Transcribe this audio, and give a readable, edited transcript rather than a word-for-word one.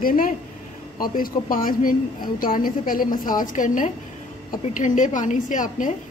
देना है और फिर इसको 5 मिनट उतारने से पहले मसाज करना है और फिर ठंडे पानी से आपने।